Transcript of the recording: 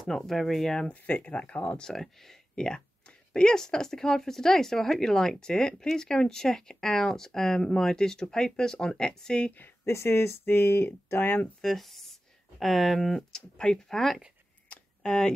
Not very thick, that card, so yeah. But yes, that's the card for today. So I hope you liked it. Please go and check out my digital papers on Etsy. This is the Dianthus paper pack.